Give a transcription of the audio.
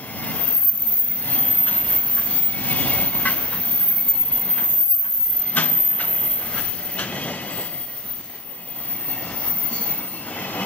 (no speech)